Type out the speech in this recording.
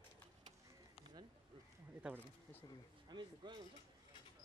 यताबाट यसरी। हामी गयो हुन्छ।